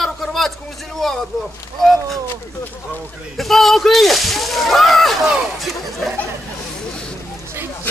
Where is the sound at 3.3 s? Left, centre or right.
Centre.